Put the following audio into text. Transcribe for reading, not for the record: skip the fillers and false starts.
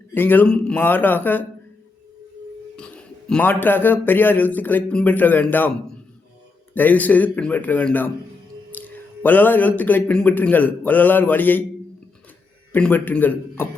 நீங்களும் மாற்றாக பெரியார் எழுத்துக்களை பின்பற்ற வேண்டாம். தயவுசெய்து பின்பற்ற வேண்டாம். வள்ளலார் எழுத்துக்களை பின்பற்றுங்கள். வள்ளலார் வழியை பின்பற்றுங்கள்.